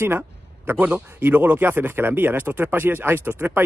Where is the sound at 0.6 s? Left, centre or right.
Right.